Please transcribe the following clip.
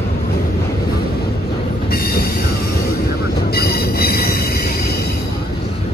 (no speech)